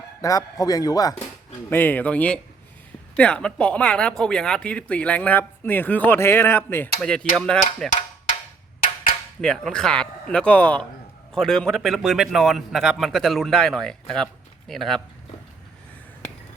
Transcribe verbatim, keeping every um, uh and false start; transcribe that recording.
นะครับข้อเหวี่ยงอยู่ป่ะ นี่ตรงนี้ เนี่ยมันเปราะมากนะครับข้อเหวี่ยง อาร์ ที สิบสี่แรงนะครับ นี่คือข้อเทนะครับนี่ไม่ใช่เทียมนะครับ เนี่ย เนี่ยมันขาดแล้วก็ข้อเดิมเขาจะเป็นลูกปืนเม็ดนอนนะครับ มันก็จะรุนได้หน่อยนะครับ นี่นะครับ